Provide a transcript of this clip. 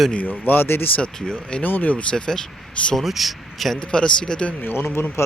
Dönüyor, vadeli satıyor. E ne oluyor bu sefer? Sonuç kendi parasıyla dönmüyor. Onun bunun